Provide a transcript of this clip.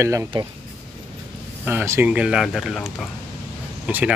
Lang to. Single ladder lang to. Yung